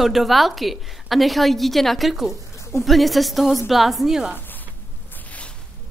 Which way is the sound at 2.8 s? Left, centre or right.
Centre.